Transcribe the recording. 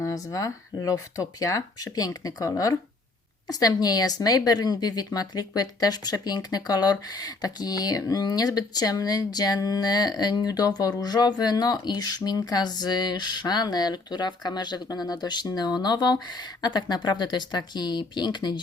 Nazwa Lovetopia, przepiękny kolor. Następnie jest Maybelline Vivid Matte Liquid, też przepiękny kolor, taki niezbyt ciemny, dzienny, nudowo-różowy. No i szminka z Chanel, która w kamerze wygląda na dość neonową, a tak naprawdę to jest taki piękny,